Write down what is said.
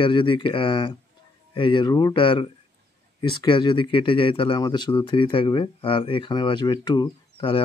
যদি এই যে রুট আর স্কোয়ার যদি কেটে যায়, তাহলে আমাদের শুধু থ্রি থাকবে, আর এখানে বাঁচবে টু। তাহলে।